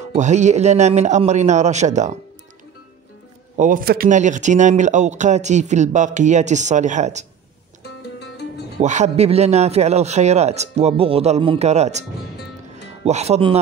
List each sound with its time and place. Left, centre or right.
0.1 s speech: right
3.5 s speech: right
8.7 s speech: right